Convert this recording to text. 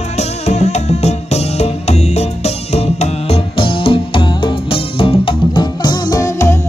(no speech)